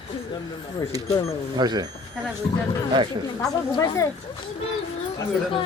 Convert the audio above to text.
হয়েছে। বাবা ঘুমাইছে।